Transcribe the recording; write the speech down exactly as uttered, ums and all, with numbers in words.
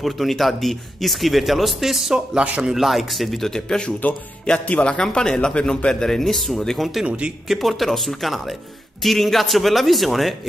Opportunità di iscriverti allo stesso, lasciami un like se il video ti è piaciuto e attiva la campanella per non perdere nessuno dei contenuti che porterò sul canale. Ti ringrazio per la visione.